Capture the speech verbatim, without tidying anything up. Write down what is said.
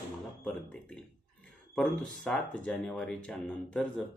तुम्हाला परत देतील. परंतु सात जानेवारीच्या नंतर जर.